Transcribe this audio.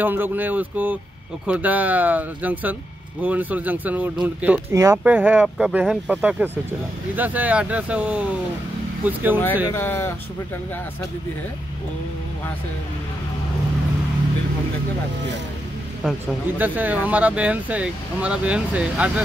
हम लोग ने उसको खुर्दा जंक्शन, भुवनेश्वर जंक्शन वो ढूंढ के। तो यहाँ पे है आपका बहन, पता कैसे चला? इधर से एड्रेस है वो पूछ के उनसे। हॉस्पिटल का आशा दीदी है, वो वहाँ से टेलीफोन लेके बात किया है। अच्छा। इधर से हमारा बहन से एड्रेस।